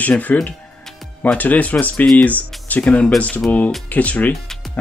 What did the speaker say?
Food. My today's recipe is chicken and vegetable kitchari.